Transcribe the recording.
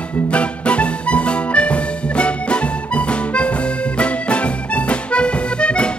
(no speech)